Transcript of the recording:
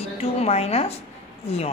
E2 minus E1।